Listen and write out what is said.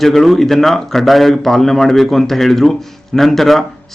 ಇದನ್ನ ಕಡ್ಡಾಯವಾಗಿ ಪಾಲನೆ ಮಾಡಬೇಕು ಅಂತ ಹೇಳಿದ್ರು. ನಂತರ.